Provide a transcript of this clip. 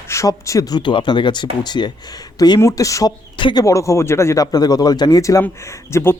সবচেয়ে দ্রুত আপনাদের কাছে পৌঁছে যায়। তো এই মুহূর্তে সব থেকে বড় খবর যেটা আপনাদের গতকাল জানিয়েছিলাম যে।